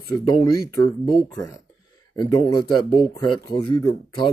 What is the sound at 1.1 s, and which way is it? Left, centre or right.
Speech, centre.